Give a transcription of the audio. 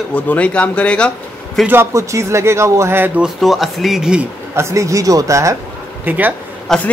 वो दोनों ही काम करेगा। फिर जो आपको चीज़ लगेगा वो है दोस्तों असली घी। असली घी जो होता है, ठीक है, असली।